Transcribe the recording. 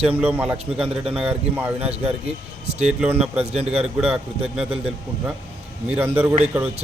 విషయంలో మా లక్ష్మీకాంత్ రెడ్డి అన్న గారికి, మా అవినాష్ గారికి, స్టేట్లో ఉన్న ప్రెసిడెంట్ గారికి కూడా కృతజ్ఞతలు తెలుపుకుంటున్నా. మీరందరూ కూడా ఇక్కడ వచ్చి.